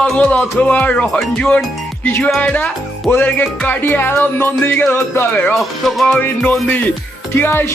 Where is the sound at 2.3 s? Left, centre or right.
Centre.